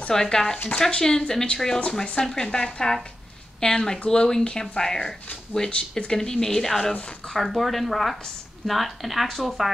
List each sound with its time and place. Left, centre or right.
0.1 s speech: centre
6.1 s speech: centre
7.3 s speech: centre